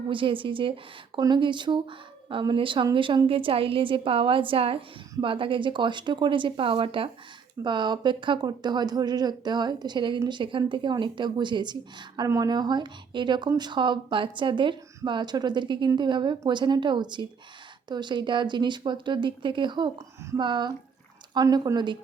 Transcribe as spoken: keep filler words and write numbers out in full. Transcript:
বুঝেছি যে কোনো কিছু মানে সঙ্গে সঙ্গে চাইলে যে পাওয়া যায় বা তাকে যে কষ্ট করে যে পাওয়াটা বা অপেক্ষা করতে হয়, ধৈর্য ধরতে হয়, তো সেটা কিন্তু সেখান থেকে অনেকটা বুঝেছি। আর মনে হয় এরকম সব বাচ্চাদের বা ছোটোদেরকে কিন্তু এভাবে বোঝানোটা উচিত। তো সেইটা জিনিসপত্রর দিক থেকে হোক বা অন্য কোনো দিক।